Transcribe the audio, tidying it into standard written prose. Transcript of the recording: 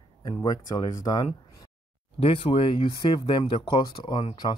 and work till it's done. This way you save them the cost on transportation.